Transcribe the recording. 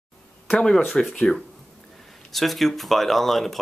Tell me about SwiftQueue. SwiftQueue provide online